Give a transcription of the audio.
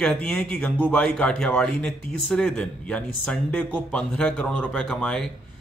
कहती हैं कि गंगूबाई काठियावाड़ी ने तीसरे दिन यानी संडे को 15 करोड़ रुपए कमाए।